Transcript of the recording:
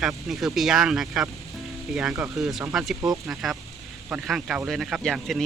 ครับนี่คือปียางนะครับ ปียางก็คือ 2016 นะครับ ค่อนข้างเก่าเลยนะครับยางเส้นนี้.